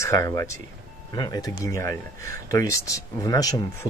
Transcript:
Хорватией. Ну, это гениально. То есть в нашем